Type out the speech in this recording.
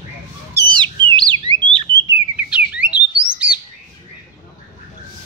(no speech)